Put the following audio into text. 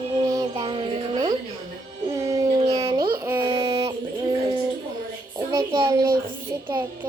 ഇതാണ്. ഞാൻ ഇതൊക്കെ ലിപ്സ്റ്റിക്കൊക്കെ.